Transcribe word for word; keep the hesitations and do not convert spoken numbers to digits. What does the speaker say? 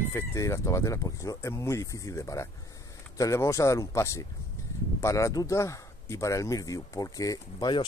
Infecte las tomateras, porque si no es muy difícil de parar. Entonces le vamos a dar un pase para la tuta y para el mildiu, porque vaya.